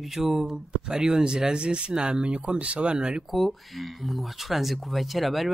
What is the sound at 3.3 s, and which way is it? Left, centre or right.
Speech, centre.